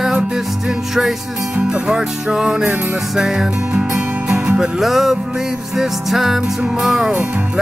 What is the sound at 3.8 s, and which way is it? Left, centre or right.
Music, right.